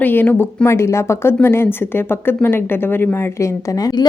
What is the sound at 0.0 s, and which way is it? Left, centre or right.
Speech, left.